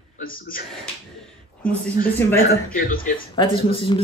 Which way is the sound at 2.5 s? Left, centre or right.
Left.